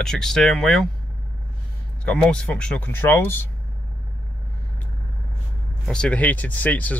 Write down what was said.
Electric steering wheel. It's got multifunctional controls. Obviously the heated seats as